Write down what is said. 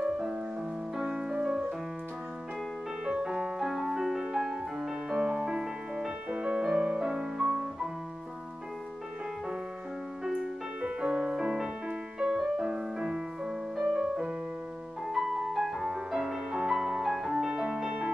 (no speech)